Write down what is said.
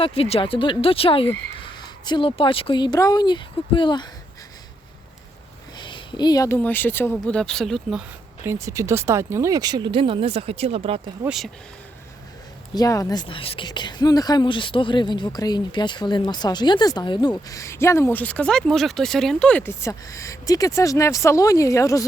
Так віджать. До чаю цілу пачку їй брауні купила. І я думаю, що цього буде абсолютно, в принципі, достатньо. Ну, якщо людина не захотіла брати гроші, я не знаю скільки. Ну, нехай може 100 гривень в Україні 5 хвилин масажу. Я не знаю. Ну, я не можу сказати, може, хтось орієнтується. Тільки це ж не в салоні, я розумію.